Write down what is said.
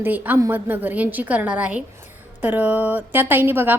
अहमदनगर यांची करणार आहे. तर त्या ताईंनी बघा.